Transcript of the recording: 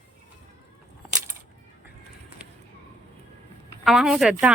આમાં શું છે?